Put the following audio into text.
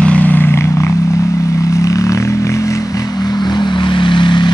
(no speech)